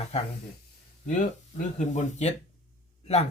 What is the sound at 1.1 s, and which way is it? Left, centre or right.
Speech, left.